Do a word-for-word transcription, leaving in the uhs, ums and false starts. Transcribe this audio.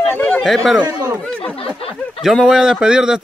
Ey, pero yo me voy a despedir de este.